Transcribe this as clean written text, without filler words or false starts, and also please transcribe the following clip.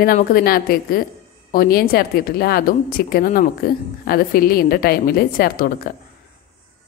ഇനി നമുക്കിതിനകത്തേക്ക് ഒനിയൻ ചേർത്തിട്ടില്ല, അതും ചിക്കനും നമുക്ക് അത് ഫില്ല് ചെയ്യേണ്ട ടൈമിൽ ചേർത്ത് കൊടുക്കുക.